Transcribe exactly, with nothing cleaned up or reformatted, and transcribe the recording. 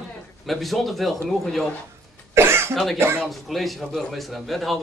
Met bijzonder veel genoegen, Joop, kan ik jou namens het college van burgemeester en wethouder.